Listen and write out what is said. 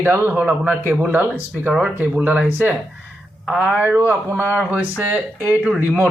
এইডাল হ'ল আপোনাৰ কেবুলডাল, স্পীকাৰৰ কেবুলডাল আহিছে। আৰু আপোনাৰ হৈছে এইটো ৰিম'ট।